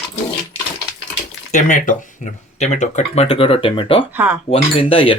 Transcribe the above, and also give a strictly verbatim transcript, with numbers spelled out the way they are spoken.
Tomato ನೋಡು, tomato cut ಮಾಡಿರೋ tomato ಹಾ. ಒಂದರಿಂದ ಎರಡು.